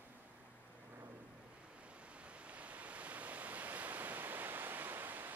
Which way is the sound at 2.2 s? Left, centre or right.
Right.